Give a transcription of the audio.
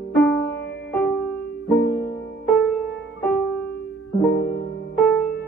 (no speech)